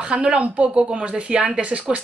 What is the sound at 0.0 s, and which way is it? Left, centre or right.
A woman's voice, right.